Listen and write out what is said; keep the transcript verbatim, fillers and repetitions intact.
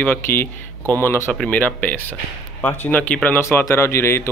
Aqui como a nossa primeira peça. Partindo aqui para nossa lateral direita.